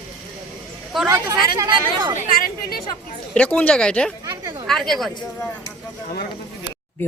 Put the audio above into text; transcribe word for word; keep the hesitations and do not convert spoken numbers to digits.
এটা কোন জায়গা এটা? আর কে গঞ্জ।